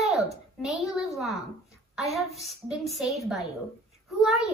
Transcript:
Child, may you live long. I have been saved by you. Who are you?